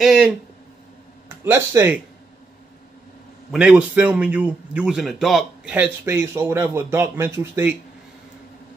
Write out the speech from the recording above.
And let's say when they was filming you, you was in a dark headspace or whatever, a dark mental state.